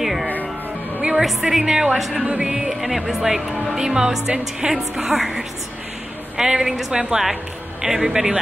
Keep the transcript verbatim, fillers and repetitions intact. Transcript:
Here. We were sitting there watching the movie and it was like the most intense part and everything just went black and everybody left.